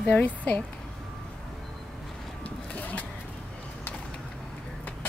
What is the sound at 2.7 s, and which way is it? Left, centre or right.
Vehicle, left.